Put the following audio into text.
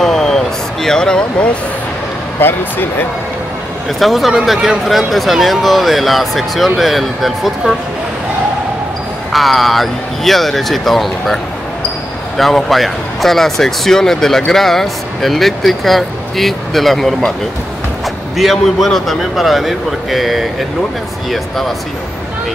Y ahora vamos para el cine. Está justamente aquí enfrente, saliendo de la sección del food court. Allá derechito vamos, ¿eh? Ya vamos para allá. Están las secciones de las gradas eléctricas y de las normales. Día muy bueno también para venir porque es lunes y está vacío.